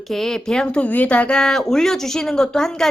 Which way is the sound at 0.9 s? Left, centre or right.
Left.